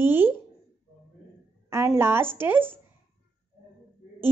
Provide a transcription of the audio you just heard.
And last is E.